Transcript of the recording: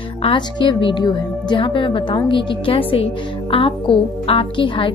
आज की ये वीडियो है जहाँ पे मैं बताऊंगी कि कैसे आपको आपकी हाइट।